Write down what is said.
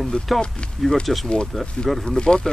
From the top, you got just water. You got it from the bottom.